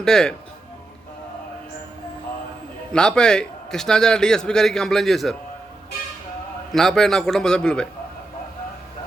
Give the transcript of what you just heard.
అంటే నాపై కృష్ణా జిల్లా డిఎస్పీ గారికి కంప్లైంట్ చేశారు, నాపై, నా కుటుంబ సభ్యులపై.